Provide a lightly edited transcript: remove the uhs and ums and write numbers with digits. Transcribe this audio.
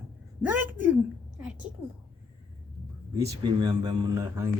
Nereye gidiyorsun? Erkek mi bu? Hiç bilmiyorum ben bunlar hangi.